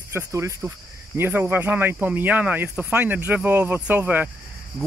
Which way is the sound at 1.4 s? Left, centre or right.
Right.